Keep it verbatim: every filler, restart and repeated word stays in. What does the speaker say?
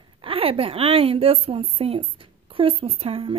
I have been eyeing this one since Christmas time.